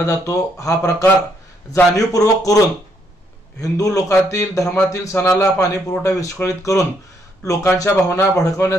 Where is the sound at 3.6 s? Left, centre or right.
Left.